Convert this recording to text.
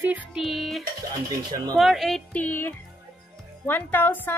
50, Sa Anding Siyan, ma'am. 480, 1,000.